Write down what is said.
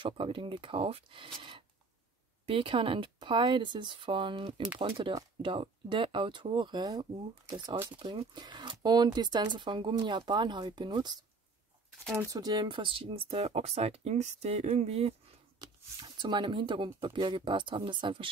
Shop habe ich den gekauft. Pecan and Pie, das ist von Impronte de Autore, das auszubringen. Und die Stencil von Gummi Japan habe ich benutzt. Und zudem verschiedenste Oxide Inks, die irgendwie zu meinem Hintergrundpapier gepasst haben. Das sind